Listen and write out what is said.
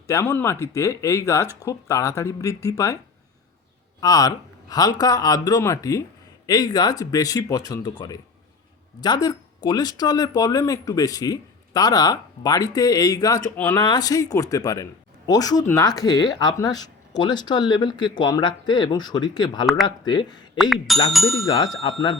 তেমন মাটিতে এই গাছ খুব তাড়াতাড়ি বৃদ্ধি পায়। আর হালকা আর্দ্র মাটি এই গাছ বেশি পছন্দ করে। যাদের কোলেস্ট্রলের প্রবলেম একটু বেশি, তারা বাড়িতে এই গাছ অনায়াসেই করতে পারেন। ওষুধ না খেয়ে আপনার কোলেস্ট্রল লেভেলকে কম রাখতে এবং শরীরকে ভালো রাখতে এই ব্ল্যাকবেরি গাছ আপনার।